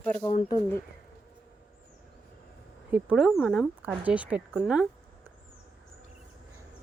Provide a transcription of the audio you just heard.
సూపర్గా ఉంటుంది. ఇప్పుడు మనం కట్ చేసి పెట్టుకున్న.